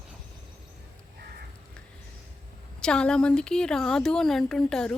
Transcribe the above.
చాలామందికి రాదు అని అంటుంటారు.